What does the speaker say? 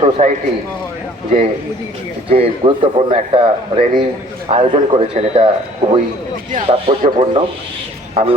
Society যে যে গুরুত্বপূর্ণ একটা র্যালি আয়োজন করেছেন, এটা খুবই তাৎপর্যপূর্ণ। আমি।